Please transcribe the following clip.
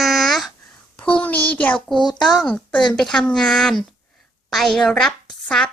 พรุ่งนี้เดี๋ยวกูต้องตื่นไปทำงาน ไปรับทรัพย์